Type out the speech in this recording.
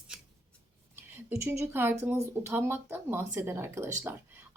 Üçüncü kartımız utanmaktan bahseder arkadaşlar.